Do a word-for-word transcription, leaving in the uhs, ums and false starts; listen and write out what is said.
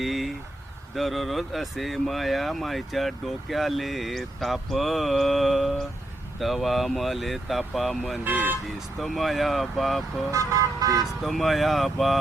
दररोज असे माया मायच्या डोक्याले ताप, तवा मले तापामंदी दिसतो माया बाप, दिसतो माया बाप.